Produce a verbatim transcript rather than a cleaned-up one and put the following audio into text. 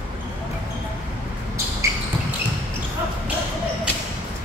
(no speech)